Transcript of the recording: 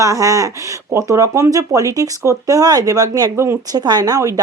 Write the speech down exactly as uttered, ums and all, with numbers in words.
হ্যাঁ, কত রকম যে পলিটিক্স করতে হয়, দেবাগ্নি একদম উচ্ছে খায় না ওই।